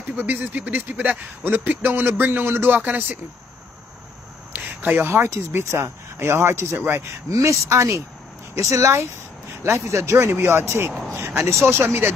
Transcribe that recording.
People business, people this, people that. When you pick down, when you bring down, when you do all kind of sitting. Because your heart is bitter and your heart isn't right. Miss Annie, you see life? Life is a journey we all take. And the social media